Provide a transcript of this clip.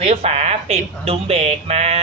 ซื้อฝาปิดดุมเบรกมา